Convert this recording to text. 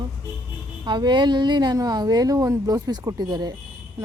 ಆ ವೇಲಲ್ಲಿ ನಾನು ಆ ವೇಲು ಒಂದು ಬ್ಲೌಸ್ ಪೀಸ್ ಕೊಟ್ಟಿದ್ದಾರೆ.